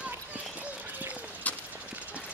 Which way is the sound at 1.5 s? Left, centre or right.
Left.